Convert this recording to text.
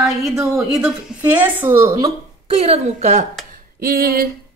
ಇದು face look ಇರೋದು ಮುಖ. ಈ.